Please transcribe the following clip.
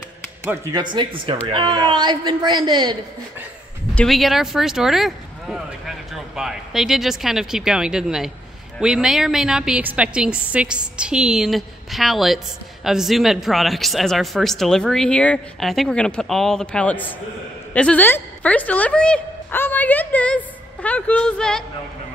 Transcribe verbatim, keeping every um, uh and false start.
Look, you got Snake Discovery on you now. Oh, I've been branded. Did we get our first order? Oh, they kind of drove by. They did just kind of keep going, didn't they? Yeah. We may or may not be expecting sixteen pallets of Zoo Med products as our first delivery here. And I think we're gonna put all the pallets. This is it? First delivery? Oh my goodness. How cool is that? No, no.